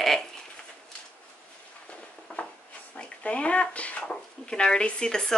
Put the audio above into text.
Like that. You can already see the